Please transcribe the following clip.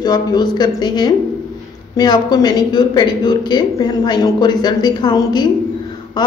जो आप यूज़ करते हैं। मैं आपको मैनिक्योर पेडिक्योर के बहन भाइयों को रिज़ल्ट दिखाऊंगी। आप।